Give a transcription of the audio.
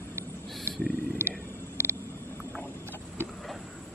Let's see.